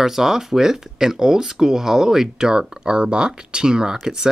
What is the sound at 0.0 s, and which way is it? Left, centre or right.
Speech, centre.